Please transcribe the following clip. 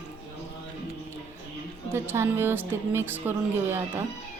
इथं छान व्यवस्थित मिक्स करून घेऊया आता.